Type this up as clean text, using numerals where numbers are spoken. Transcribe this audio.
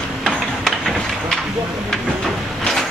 (no speech)